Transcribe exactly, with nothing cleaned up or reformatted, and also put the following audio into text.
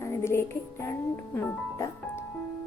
ഞാനിതിലേക്ക് രണ്ട് മുട്ട.